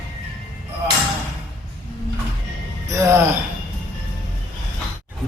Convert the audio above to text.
Yeah.